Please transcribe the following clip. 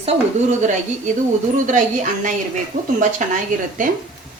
ಉದುರುದ್ರಾಗಿ, ಇದು ಉದುರುದ್ರಾಗಿ ಅನ್ನ ಇರಬೇಕು, ತುಂಬ ಚೆನ್ನಾಗಿರುತ್ತೆ.